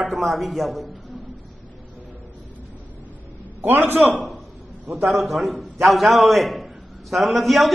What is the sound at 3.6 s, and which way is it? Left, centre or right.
Speech, right.